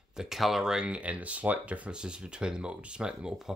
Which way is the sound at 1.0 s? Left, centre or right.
Right.